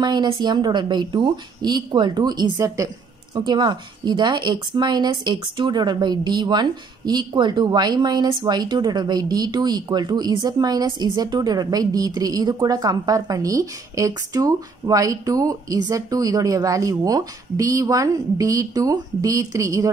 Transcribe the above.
Minus m divided by 2 equal to z. ஓகேவா? இதை x minus x2 divided by d1 equal to y minus y2 divided by d2 equal to z minus z2 divided by d3 இது கூட compare பண்ணி x2 y2 z2 இதோடைய வேல்யூவும் d1 d2 d3 இதோட.